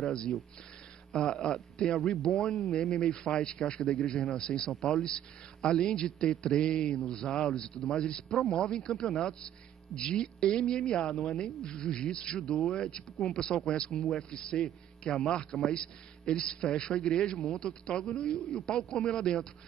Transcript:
Brasil. Tem a Reborn MMA Fight, que acho que é da Igreja Renascer em São Paulo. Eles, além de ter treinos, aulas e tudo mais, eles promovem campeonatos de MMA, não é nem jiu-jitsu, judô, é tipo como o pessoal conhece como UFC, que é a marca, mas eles fecham a igreja, montam o octógono e o pau come lá dentro.